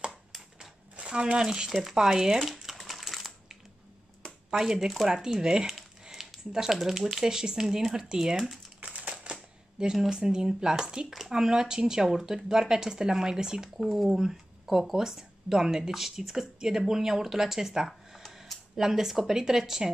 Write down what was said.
Am luat niște paie, paie decorative, sunt așa drăguțe și sunt din hârtie, deci nu sunt din plastic. Am luat 5 iaurturi, doar pe acestea le-am mai găsit cu cocos. Doamne, deci știți că e de bun iaurtul acesta. L-am descoperit recent.